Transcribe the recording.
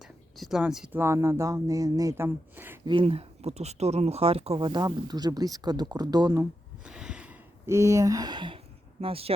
Світлана, да, в неї там він по ту сторону Харкова, да, дуже близько до кордону. І нас.